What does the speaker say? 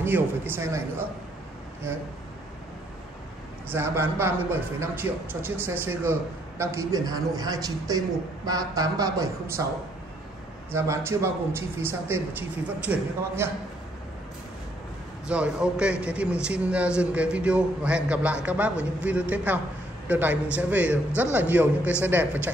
Nhiều về cái xe này nữa. Đấy. Giá bán 37,5 triệu cho chiếc xe CG đăng ký biển Hà Nội 29T1383706. Giá bán chưa bao gồm chi phí sang tên và chi phí vận chuyển nha các bác nhé. Rồi ok, thế thì mình xin dừng cái video và hẹn gặp lại các bác ở những video tiếp theo. Đợt này mình sẽ về rất là nhiều những cái xe đẹp và chạy.